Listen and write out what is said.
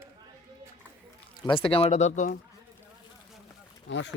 ভাইস্তে ক্যামেরাটা ধর তো আমার।